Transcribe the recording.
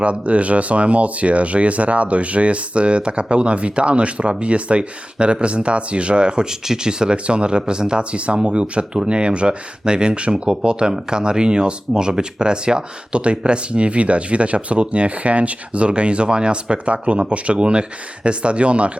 Że są emocje, że jest radość, że jest taka pełna witalność, która bije z tej reprezentacji, że choć Chichi, selekcjoner reprezentacji, sam mówił przed turniejem, że największym kłopotem Canarinhos może być presja, to tej presji nie widać. Widać absolutnie chęć zorganizowania spektaklu na poszczególnych stadionach.